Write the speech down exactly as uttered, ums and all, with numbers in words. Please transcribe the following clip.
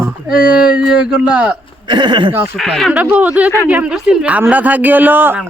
এই এগুলা গাছ। আমরা বহু দূরে থাকি, আমরা চিনবে। আমরা থাকি হলো।